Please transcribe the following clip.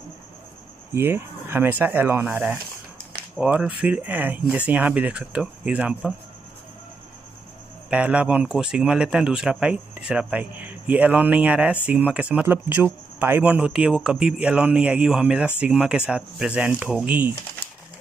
ये हमेशा एलोन आ रहा है। और फिर जैसे यहाँ भी देख सकते हो एग्जांपल, पहला बॉन्ड को सिग्मा लेते हैं, दूसरा पाई, तीसरा पाई, ये एलोन नहीं आ रहा है सिग्मा के साथ, मतलब जो पाई बॉन्ड होती है वो कभी भी एलोन नहीं आएगी, वो हमेशा सिग्मा के साथ प्रेजेंट होगी।